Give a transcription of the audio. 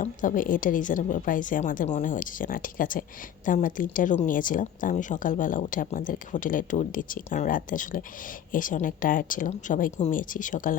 তবে এটা রিজনেবল প্রাইসে আমাদের মনে হয়েছে যে না ঠিক আছে। তা আমরা 3টা রুম নিয়েছিলাম। তা আমি সকালবেলা উঠে আপনাদেরকে হোটেলের ট্যুর দিচ্ছি, কারণ রাতে আসলে এসে অনেক টায়ার্ড ছিলাম, সবাই ঘুমিয়েছি। সকালে।